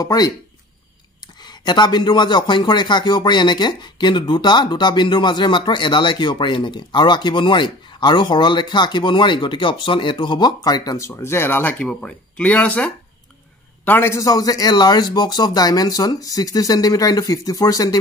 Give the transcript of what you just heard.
পাৰি। এটা বিন্দুৰ মাজে অসংখ্য ৰেখা আঁকিব পাৰি এনেকে, কিন্তু দুটা দুটা বিন্দুৰ মাজেৰে মাত্ৰ এডালে আঁকিব পাৰি এনেকে, আৰু আঁকিব নোৱাৰি, আৰু সৰল ৰেখা আঁকিব নোৱাৰি। গতিকে অপশ্যন এটো হ'ব কাৰেক্ট আনচাৰ, যে এডাল আঁকিব পাৰি। ক্লিয়াৰ আছে? তাৰ নেক্সট চাওক যে a large box of dimension 60 centimeter into 54 centimeter.